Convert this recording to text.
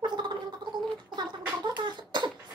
Makita kita mga.